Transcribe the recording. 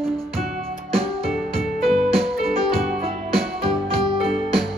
(no speech)